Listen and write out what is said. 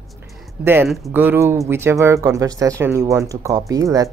Then go to whichever conversation you want to copy.